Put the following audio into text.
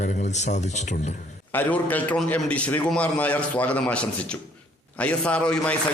കാര്യങ്ങളിൽ സാധിച്ചിട്ടുണ്ട്. Aroor Keltron MD Sreekumar Nair സ്വാഗതം ആശംസിച്ചു. ISROയുമായി.